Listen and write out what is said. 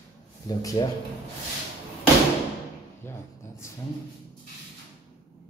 Look here. Yeah, that's fine.